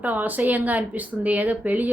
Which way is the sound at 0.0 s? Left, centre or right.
Right.